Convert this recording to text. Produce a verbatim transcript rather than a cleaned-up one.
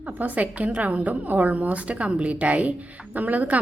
അപ്പോൾ second റൗണ്ടും almost complete ആയി. നമ്മളത്.